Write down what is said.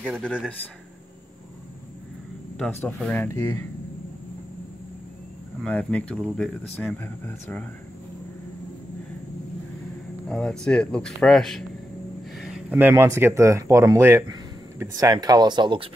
Get a bit of this dust off around here. I may have nicked a little bit with the sandpaper, but that's alright. Oh, that's it, looks fresh. And then once I get the bottom lip, it'll be the same colour, so it looks